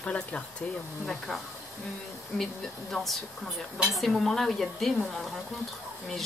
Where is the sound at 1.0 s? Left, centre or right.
Centre.